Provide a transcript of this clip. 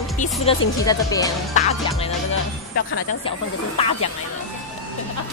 第四个星期在这边大奖来的，这个不要看它这样小份，可是大奖来的。